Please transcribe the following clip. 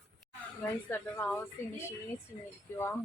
Guys, വാവസ് ഇങ്ങനെ ക്ഷീണിച്ചിരിക്കുക.